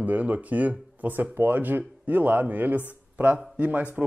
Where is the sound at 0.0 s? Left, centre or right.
Right.